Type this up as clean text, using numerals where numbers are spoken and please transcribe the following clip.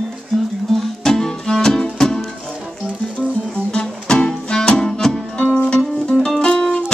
(no speech)